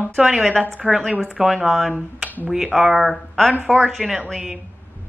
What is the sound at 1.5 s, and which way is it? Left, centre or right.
Speech, centre.